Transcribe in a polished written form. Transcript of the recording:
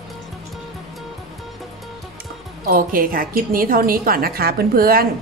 โอเคค่ะคลิปนี้เท่านี้ก่อนนะคะเพื่อนๆ